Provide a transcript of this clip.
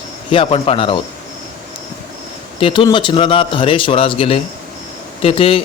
हे आपण पाहणार आहोत. तेथून मच्छिंद्रनाथ हरेश्वरास गेले. तेथे.